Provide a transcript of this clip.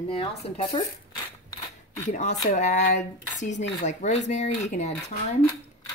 Now some pepper. You can also add seasonings like rosemary. You can add thyme.